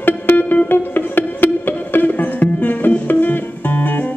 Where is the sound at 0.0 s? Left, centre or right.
Left.